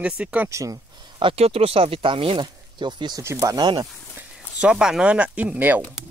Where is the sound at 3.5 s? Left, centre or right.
Right.